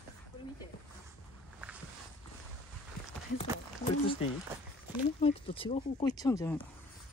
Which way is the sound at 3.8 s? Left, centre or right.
Centre.